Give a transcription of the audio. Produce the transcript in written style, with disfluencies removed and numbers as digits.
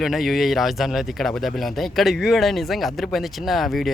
UAE రాజధానిలో అయితే ఇక్కడ అబుదాబిలో ఉంటాయి. ఇక్కడ వ్యూ నిజంగా అదిరిపోయింది. చిన్న వీడియో.